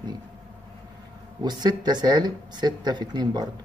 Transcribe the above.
2، والستة سالب 6 في 2 برضو.